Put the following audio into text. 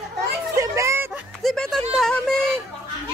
Si Beth! Si Beth, ang dami!